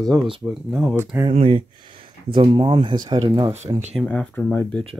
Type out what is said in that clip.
Those, but no, apparently the mom has had enough and came after my bitch.